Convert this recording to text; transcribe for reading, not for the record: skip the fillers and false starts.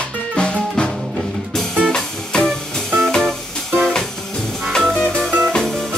(no speech)